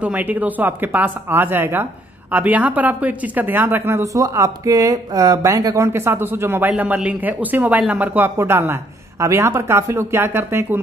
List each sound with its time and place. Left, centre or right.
0.0 s speech: right
4.0 s speech: right
5.8 s speech: right
6.7 s speech: centre
8.4 s speech: right